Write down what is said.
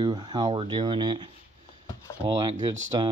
How we're doing it, all that good stuff.